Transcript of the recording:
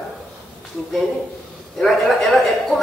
Entende? Ela é como